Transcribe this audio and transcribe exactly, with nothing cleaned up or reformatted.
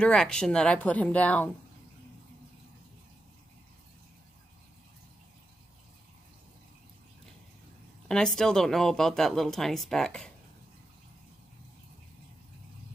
Direction that I put him down. And I still don't know about that little tiny speck.